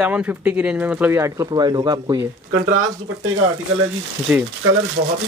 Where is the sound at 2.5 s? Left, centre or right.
Right.